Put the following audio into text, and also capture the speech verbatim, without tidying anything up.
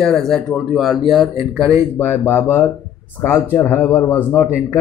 As I told you earlier, encouraged by Babur. Sculpture, however, was not encouraged.